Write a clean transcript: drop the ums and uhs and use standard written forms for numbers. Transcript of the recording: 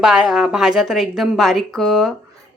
भाज्या तर एकदम बारीक.